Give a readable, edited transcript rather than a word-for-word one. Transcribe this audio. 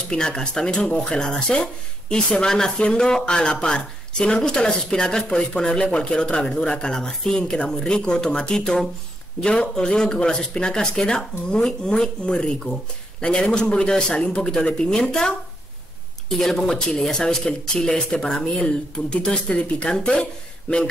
Espinacas, también son congeladas, ¿eh? Y se van haciendo a la par. Si no os gustan las espinacas podéis ponerle cualquier otra verdura, calabacín, queda muy rico, tomatito. Yo os digo que con las espinacas queda muy, muy, muy rico. Le añadimos un poquito de sal y un poquito de pimienta. Y yo le pongo chile, ya sabéis que el chile este para mí, el puntito este de picante, me encanta.